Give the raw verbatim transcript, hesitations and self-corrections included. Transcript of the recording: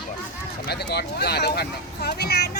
สมัยแต่ก่อนล่าเดิมพันเนาะ ขอเวลา